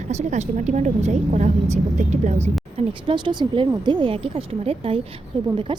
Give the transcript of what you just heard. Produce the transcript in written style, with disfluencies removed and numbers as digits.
আসলে customer demand অনুযায়ী করা হয়েছে প্রত্যেকটি ব্লাউজই। আর নেক্সট ব্লাউজটাও সিম্পলের মধ্যে, ওই একই কাস্টমারের, তাই ওই বোম্বে কাট।